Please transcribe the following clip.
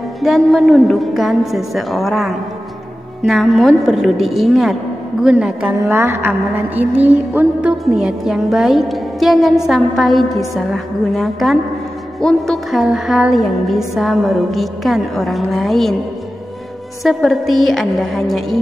dan menundukkan seseorang. Namun perlu diingat, gunakanlah amalan ini untuk niat yang baik, jangan sampai disalahgunakan untuk hal-hal yang bisa merugikan orang lain. Seperti Anda hanya